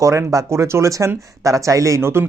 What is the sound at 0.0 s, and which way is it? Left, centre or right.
Speech, right.